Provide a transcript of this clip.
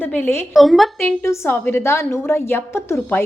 ಬೆಲೆ 98,170 ರೂಪಾಯಿ.